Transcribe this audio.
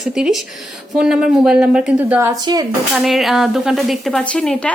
30। Phone number, mobile number কিন্তু দেওয়া আছে। দোকানটা দেখতে পাচ্ছেন এটা।